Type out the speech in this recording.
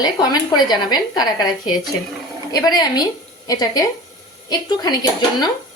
Comment করে জানাবেন কারা কারা খেয়েছেন। এবারে আমি এটাকে একটু খানিকের জন্য